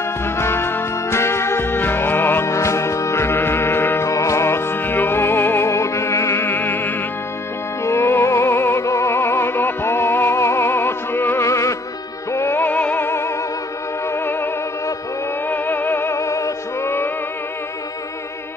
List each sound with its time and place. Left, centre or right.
0.2 s music: left
2.4 s music: left
4.1 s music: left
5.7 s music: left
6.4 s opera: left
7.8 s music: left
11.4 s music: left
12.5 s music: left
15.4 s music: left